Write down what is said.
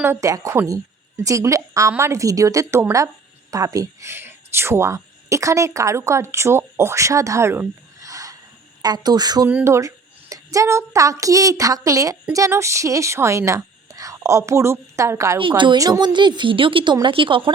দেখোনি, যেগুলো আমার ভিডিওতে তোমরা পাবে ছোঁয়া। এখানে কারুকার্য অসাধারণ, এত সুন্দর যেন তাকিয়েই থাকলে যেন শেষ হয় না, অপরূপ তার কারুকার্য। জৈন মন্দিরের ভিডিও কি তোমরা কি কখনো?